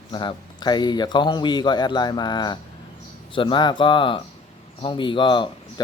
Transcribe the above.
นะครับ ใครอยากเข้าห้อง V ก็ add ไลน์มา ส่วนมากก็ ห้อง V ก็จะ